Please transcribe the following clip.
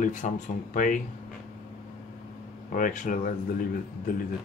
Leave Samsung Pay, or actually let's delete it.